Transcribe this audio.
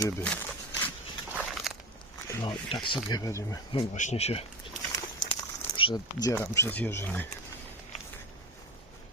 Grzyby. No i tak sobie będziemy. No właśnie się przedzieram przez jeżyny.